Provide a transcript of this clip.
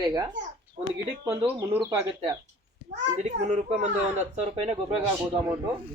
ಈಗ ಒಂದು ಗಿಡಕ್ಕೆ ಬಂದು 300 ರೂಪಾಯಿ ಆಗುತ್ತೆ. ಒಂದು ಗಿಡಕ್ಕೆ 300 ರೂಪಾಯಿ, ಒಂದು 10,000 ರೂಪಾಯಿನೇ ಗೊಬ್ಬರ ಆಗ್ಬೋದು ಅಮೌಂಟು.